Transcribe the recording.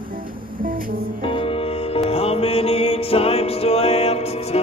How many times do I have to tell?